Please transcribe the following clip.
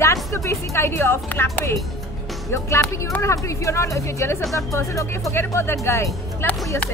That's the basic idea of clapping. You're clapping, you don't have to, if you're jealous of that person, okay, forget about that guy. Clap for yourself.